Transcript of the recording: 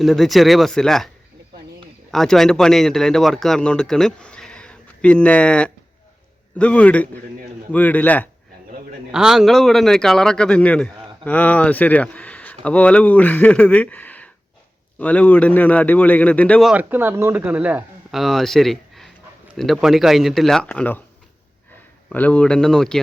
പിന്നെ ഇത് ചെറിയ ബസ് അല്ലേ? ആ, അതിന്റെ പണി കഴിഞ്ഞിട്ടില്ല, അതിന്റെ വർക്ക് നടന്നുകൊണ്ടിരിക്കുകയാണ്. പിന്നെ ഇത് വീട്, വീട് അല്ലേ? ആ, നിങ്ങളെ വീട് തന്നെ, കളറൊക്കെ തന്നെയാണ്. ആ ശരിയാ. അപ്പോൾ ഓലെ വീട് തന്നെയാണ് ഇത്, ഓലെ വീട് തന്നെയാണ്. അടിപൊളിയാണ്. ഇതിന്റെ വർക്ക് നടന്നുകൊണ്ടിരിക്കുകയാണ് അല്ലേ? ആ ശരി, ഇതിന്റെ പണി കഴിഞ്ഞിട്ടില്ല. കണ്ടോ, ഓലെ വീട് തന്നെ നോക്കിയാൽ.